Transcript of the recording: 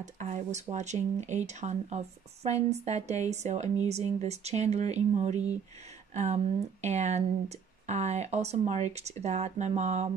I was watching a ton of Friends that day, so I'm using this Chandler emoji, and I also marked that my mom